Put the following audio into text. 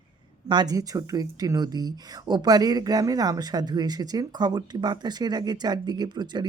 মাঝে ছোট একটি নদী। ওপারের গ্রামে রামসাধু এসেছেন। খবরটি বাতাসের আগে চারদিকে প্রচারিত।